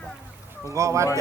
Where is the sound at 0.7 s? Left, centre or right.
Right.